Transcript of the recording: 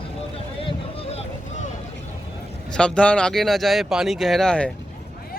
সাবধান, আগে না যায়, পানি গহরা है।